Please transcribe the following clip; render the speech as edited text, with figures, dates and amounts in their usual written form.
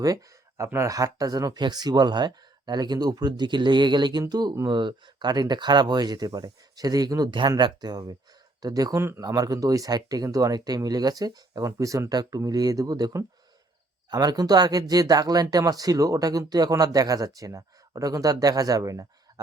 আপনার হাতটা যেন ফ্লেক্সিবল হয়, নাহলে কিন্তু উপরের দিকে লেগে গেলে কিন্তু কাটিংটা খারাপ হয়ে যেতে পারে, সেদিকে কিন্তু ধ্যান রাখতে হবে। তো দেখুন আমার কিন্তু ওই সাইডটা কিন্তু অনেকটাই মিলে গেছে। এখন পিছনটা একটু মিলিয়ে দেবো। দেখুন আমার কিন্তু আগের যে দাগ লাইনটা আমার ছিল ওটা কিন্তু এখন আর দেখা যাচ্ছে না, ওটা কিন্তু আর দেখা যাবে না।